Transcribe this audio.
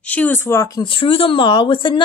She was walking through the mall with another.